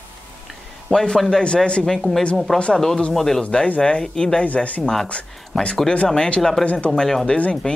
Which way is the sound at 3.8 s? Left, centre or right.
Left.